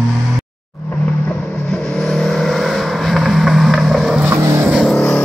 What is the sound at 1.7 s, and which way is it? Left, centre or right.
Vehicle, centre.